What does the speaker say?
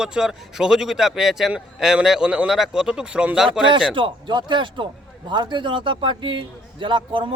বছর সহযোগিতা পেয়েছেন, মানে ওনারা কতটুকু শ্রমদান করেছেন? যথেষ্ট। ভারতীয় জনতা পার্টির জেলা কর্ম।